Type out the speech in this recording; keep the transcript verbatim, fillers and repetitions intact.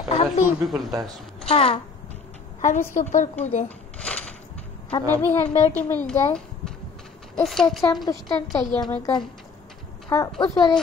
Parachute भी खुलता है इसमें। हाँ, हम इसके ऊपर कूदे, हमें भी हेलमेट ही मिल जाए। इससे अच्छा हम पिस्टन चाहिए हमें, गन। हाँ, उस वाले।